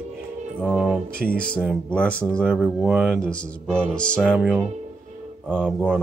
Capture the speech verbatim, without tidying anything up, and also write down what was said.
Um, peace and blessings, everyone. This is Brother Samuel. I'm going.